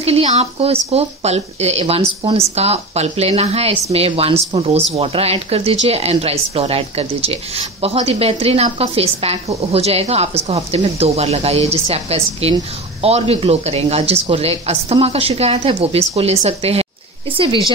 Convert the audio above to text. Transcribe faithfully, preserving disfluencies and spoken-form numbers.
के लिए आपको इसको pulp one spoon इसका पल्प लेना है, इसमें one spoon rose water add कर दीजिए and rice flour add कर दीजिए। बहुत ही बेहतरीन आपका फेस पैक हो जाएगा। आप इसको हफ्ते में दो बार लगाइए, जिससे आपका स्किन और भी ग्लो करेगा। जिसको अस्थमा का शिकायत है वो भी इसको ले सकते हैं। इससे विजन।